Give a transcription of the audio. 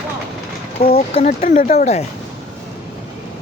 Coconut ഉണ്ട് കേട്ടോ അവിടെ.